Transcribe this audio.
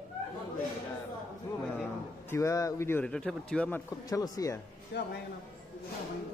Thiwa video re thebo thiwa mat khop chalo siya.